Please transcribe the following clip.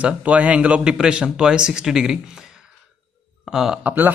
तो आहे angle of depression, तो आहे 60 डिग्री. आपल्याला.